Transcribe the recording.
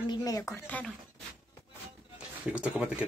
Mí me lo cortaron. ¿Te gustó cómo te quedó?